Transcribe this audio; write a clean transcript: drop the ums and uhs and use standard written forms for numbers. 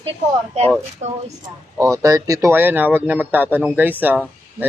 34, 32 isa. Oh, 32. Ayan ha, wag na magtatanong guys ha.